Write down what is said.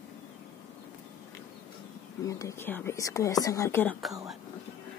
ये देखिए, अब इसको ऐसा करके रखा हुआ है।